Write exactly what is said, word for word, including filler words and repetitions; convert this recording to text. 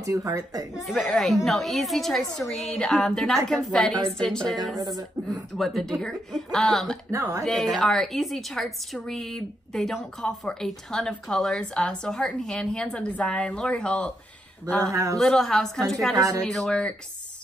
Do hard things. Right, right. No, easy charts to read. Um, they're not confetti stitches. What, the deer? Um, No, I they are easy charts to read. They don't call for a ton of colors. Uh, so Heart and Hand, Hands on Design, Lori Holt, uh, Little House, Little House, Country, Country Cottage, Cottage. Needleworks.